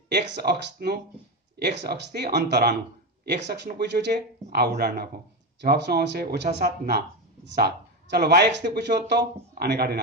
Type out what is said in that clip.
X અક્ષનું, x અક્ષથી અંતર, આનું x અક્ષનું પૂછ્યું છે, આ ઉડાડ નાખો. જવાબ શું આવશે? -7? ના, 7. ચાલો, વાય અક્ષથી પૂછ્યો તો આને કાઢી નાખો.